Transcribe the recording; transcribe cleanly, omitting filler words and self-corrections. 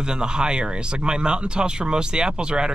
Than the high areas. Like my mountaintops for most of the apples are at